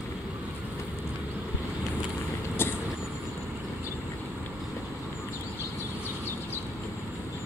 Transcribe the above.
(no speech)